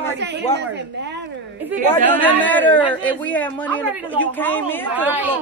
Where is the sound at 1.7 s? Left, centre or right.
Centre.